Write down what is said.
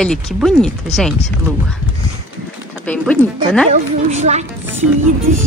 Ali, que bonita, gente, a lua. Tá bem bonita, né? Eu vi uns latidos.